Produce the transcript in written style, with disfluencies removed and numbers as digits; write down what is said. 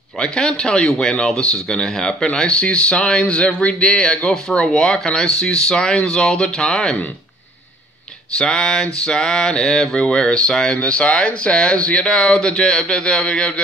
I can't tell you when all this is going to happen. I see signs every day. I go for a walk and I see signs all the time. Sign, sign, everywhere a sign. The sign says, you know, the.